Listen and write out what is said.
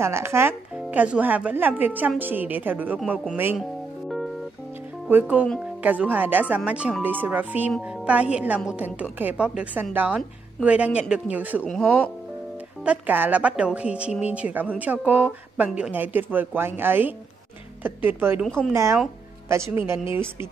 Lạ khác, Kazuha vẫn làm việc chăm chỉ để theo đuổi ước mơ của mình. Cuối cùng, Kazuha đã ra mắt trong LE SSERAFIM và hiện là một thần tượng K-pop được săn đón, người đang nhận được nhiều sự ủng hộ. Tất cả là bắt đầu khi Jimin truyền cảm hứng cho cô bằng điệu nhảy tuyệt vời của anh ấy. Thật tuyệt vời đúng không nào? Và chúng mình là News.